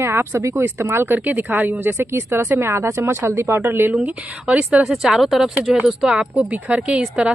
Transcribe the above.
आप सभी को इस्तेमाल करके दिखा रही हूँ। जैसे कि इस तरह से मैं आधा चम्मच हल्दी पाउडर ले लूंगी और इस तरह से चारों तरफ से जो है दोस्तों आपको बिखर के इस तरह।